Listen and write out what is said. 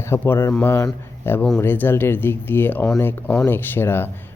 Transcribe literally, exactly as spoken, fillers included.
লেখাপড়ার মান এবং রেজাল্টের দিক দিয়ে অনেক অনেক সেরা।